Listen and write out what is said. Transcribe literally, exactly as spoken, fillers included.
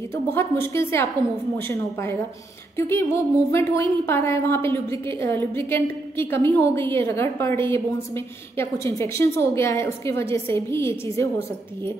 तो बहुत मुश्किल से आपको मूव मोशन हो पाएगा, क्योंकि वो मूवमेंट हो ही नहीं पा रहा है, वहाँ पे लुब्रिके लुब्रिकेंट की कमी हो गई है, रगड़ पड़ रही है बोन्स में, या कुछ इन्फेक्शंस हो गया है, उसकी वजह से भी ये चीज़ें हो सकती है।